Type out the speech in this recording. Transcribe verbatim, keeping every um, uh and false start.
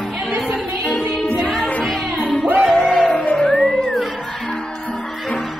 And this amazing jazz band. Woo!